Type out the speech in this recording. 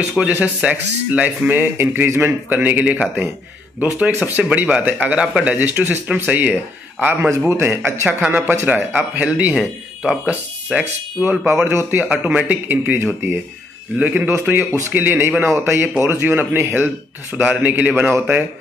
इसको जैसे sex life में इंक्रीजमेंट करने के लिए खाते हैं। दोस्तों एक सबसे बड़ी बात है, अगर आपका डाइजेस्टिव सिस्टम सही है, आप मजबूत हैं, अच्छा खाना पच रहा है, आप हेल्दी हैं, तो आपका सेक्सुअल पावर जो होती है ऑटोमेटिक इंक्रीज होती है। लेकिन दोस्तों ये उसके लिए नहीं बना होता, ये पौरुष जीवन अपनी हेल्थ सुधारने के लिए बना होता है।